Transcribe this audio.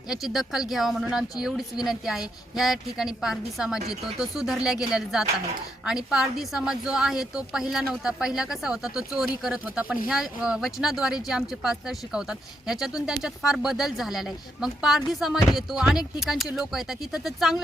याची दखल घ्यावा म्हणून आमची एवढीच विनंती आहे. या ठिकाणी पारधी समाज येतो, तो सुधारल्या गेलेला जात आहे. आणि पारधी समाज जो आहे तो पहिला नव्हता. पहिला कसा होता, तो चोरी करत होता. पण ह्या वचनाद्वारे जे आमचे पास्टर शिकवतात, ह्याच्यातून त्यांच्यात फार बदल झालेला आहे. मग पारधी समाज येतो, अनेक ठिकाणचे लोक येतात, तिथं तर चांगलं.